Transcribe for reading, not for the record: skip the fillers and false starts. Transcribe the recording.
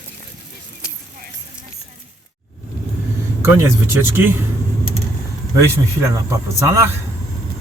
Koniec wycieczki. Byliśmy chwilę na Paprocanach.